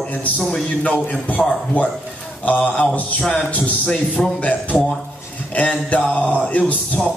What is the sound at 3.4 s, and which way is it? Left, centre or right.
A man's voice, left.